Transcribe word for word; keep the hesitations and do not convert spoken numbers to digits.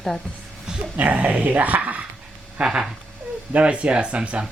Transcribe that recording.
Татись. Ай, ха-ха. Давай ще раз сам сам.